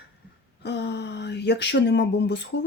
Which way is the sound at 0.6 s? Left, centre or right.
Left.